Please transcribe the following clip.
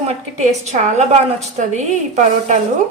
మటుకి టేస్ట్ చాలా బాగా నచ్చుతుంది ఈ పరోటాలు.